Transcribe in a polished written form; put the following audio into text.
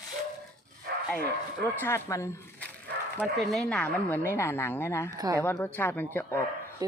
ไอ้รสชาติมันเป็นในหนามันเหมือนในหนาหนังอะนะ ค่ะ แต่ว่ารสชาติมันจะออก